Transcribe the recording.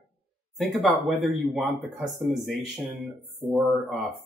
Think about whether you want the customization for